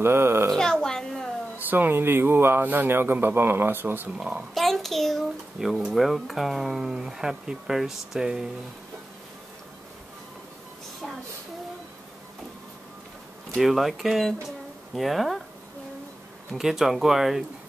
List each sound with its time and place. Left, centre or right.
0.0 s a woman's voice: right
0.5 s a sound: centre
1.7 s a man's voice: right
4.6 s a sound: centre
5.9 s speech: centre
13.6 s speech: centre
16.5 s speech: centre